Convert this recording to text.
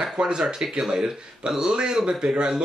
Not quite as articulated, but a little bit bigger.